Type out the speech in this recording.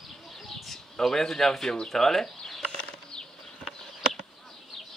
Os voy a enseñar a ver si os gusta, ¿vale?